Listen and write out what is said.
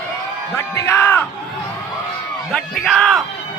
గట్టిగా గట్టిగా.